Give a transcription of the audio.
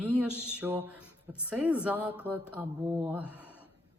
Що цей заклад або